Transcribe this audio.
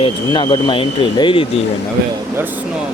જુનાગઢમાં એન્ટ્રી લઈ લીધી છે ને હવે દર્શનો.